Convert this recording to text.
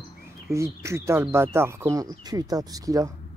Vous dites putain le bâtard, comment putain tout ce qu'il a.